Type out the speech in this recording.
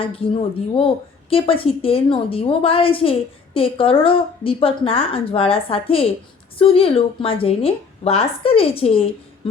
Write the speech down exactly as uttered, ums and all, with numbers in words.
ઘીનો દીવો કે પછી તેલનો દીવો બાળે છે, તે કરોડો દીપકના અંજવાળા સાથે સૂર્યલોકમાં જઈને વાસ કરે છે.